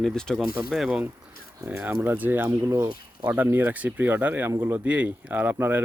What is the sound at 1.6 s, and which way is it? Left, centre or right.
Speech, right.